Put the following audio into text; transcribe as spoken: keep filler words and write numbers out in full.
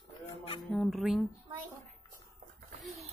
Un ring.